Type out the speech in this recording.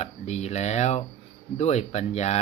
ดีแล้ว ด้วยปัญญา